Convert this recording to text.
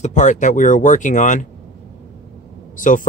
The part that we were working on. So